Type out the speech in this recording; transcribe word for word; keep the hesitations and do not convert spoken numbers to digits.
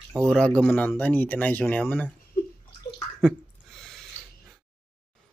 और आगे मनांदा नहीं, इतना ही सुनया मैंने।